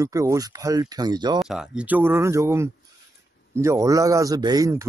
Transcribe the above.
658평이죠. 자, 이쪽으로는 조금 이제 올라가서 메인.